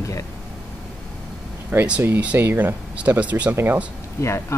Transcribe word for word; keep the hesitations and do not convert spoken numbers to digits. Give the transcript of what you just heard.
Get. All right, so you say you're gonna step us through something else? Yeah.